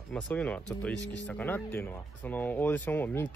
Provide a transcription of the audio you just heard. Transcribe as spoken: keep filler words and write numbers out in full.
まあ、そういうのはちょっと意識したかなっていうのは、そのオーディションを見。